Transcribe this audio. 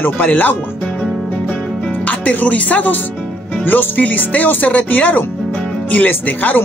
Para el agua. Aterrorizados, los filisteos se retiraron y les dejaron.